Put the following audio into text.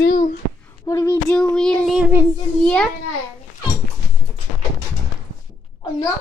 What do we do? We live in here. Oh, no.